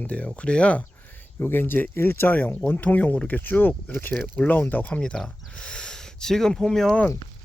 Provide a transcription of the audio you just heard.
돼요. 그래야 요게 이제 일자형, 원통형으로 이렇게 쭉 이렇게 올라온다고 합니다. 지금 보면.